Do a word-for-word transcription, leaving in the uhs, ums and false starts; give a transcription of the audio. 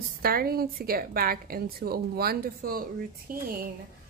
Starting to get back into a wonderful routine.